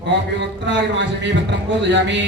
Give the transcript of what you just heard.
ఓం యువక్త్రాయ నమః శమీపత్రం పూజయామి.